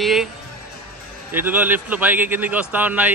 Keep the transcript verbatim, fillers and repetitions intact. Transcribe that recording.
ఇదిగో లిఫ్ట్లు పైకి కిందికి వస్తా ఉన్నాయి.